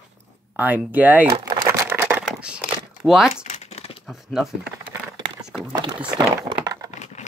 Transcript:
I'm gay. What? Nothing, nothing. Let's go and get the stuff.